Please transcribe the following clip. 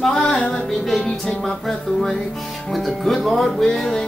Smile at me, baby, take my breath away. With the good Lord willing.